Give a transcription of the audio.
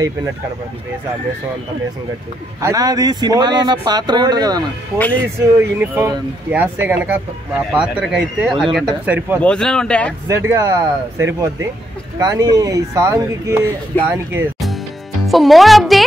అయిపోయినట్టు కనపడుతుంది. ఫేస్ ఆ మీసం అంతా మీసం కట్టు. అది సినిమాలో ఉన్న పాత్ర ఉంటుంది కదా అన్న. పోలీసు యూనిఫామ్ వేస్తే గనక ఆ పాత్రకైతే ఆ గెటప్ సరిపోద్ది, భోజనాలు ఉంటాయా? ఎగ్జాక్ట్ గా సరిపోద్ది. కానీ ఈ సాంగ్ కి దానికి For more updates,